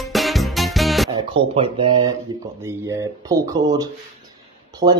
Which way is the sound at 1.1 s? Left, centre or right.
Centre.